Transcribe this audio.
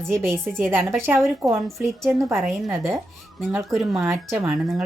Base ചെയ്താണ്. പക്ഷേ ആ ഒരു കോൺഫ്ലിക്റ്റ് എന്ന് പറയുന്നത് നിങ്ങൾക്കൊരു മാറ്റമാണ്.